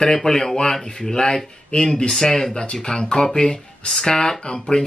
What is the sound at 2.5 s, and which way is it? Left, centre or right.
Speech, left.